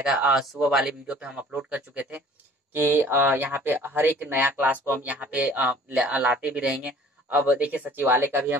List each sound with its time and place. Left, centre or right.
0.0 s speech: centre
2.7 s speech: right
8.0 s speech: right